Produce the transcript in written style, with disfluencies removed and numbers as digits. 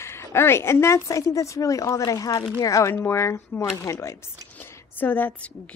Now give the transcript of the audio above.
All right, and I think that's really all that I have in here. Oh, and more hand wipes. So that's